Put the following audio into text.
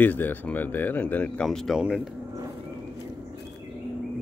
Is there somewhere there, and then it comes down and.